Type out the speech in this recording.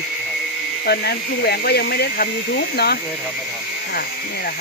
ตอนนั้นลุงแหวงก็ยังไม่ได้ทำ YouTube เนาะ ไม่ทำไม่ทำ ค่ะนี่แหละค่ะ